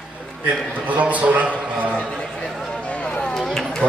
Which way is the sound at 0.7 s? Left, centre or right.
Right.